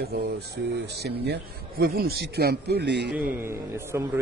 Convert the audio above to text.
Ce séminaire, pouvez-vous nous situer un peu les